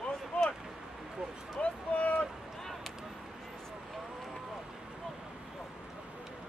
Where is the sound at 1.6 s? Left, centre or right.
Left.